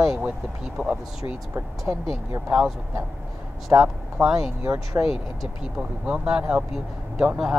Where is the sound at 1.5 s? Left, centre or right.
Right.